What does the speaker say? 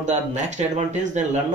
The next advantage, then learner.